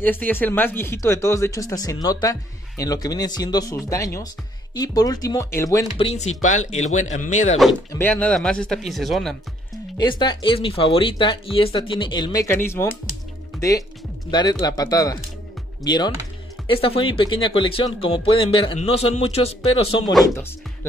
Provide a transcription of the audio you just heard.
Este ya es el más viejito de todos, de hecho hasta se nota en lo que vienen siendo sus daños. Y por último, el buen principal, el buen Metabee. Vean nada más esta piecezona. Esta es mi favorita y esta tiene el mecanismo de dar la patada. ¿Vieron? Esta fue mi pequeña colección. Como pueden ver, no son muchos, pero son bonitos.